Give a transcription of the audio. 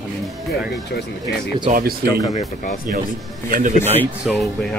I mean, Yeah, good choice in the candy. It's obviously don't come here for costumes. You know, the end of the night, so they have.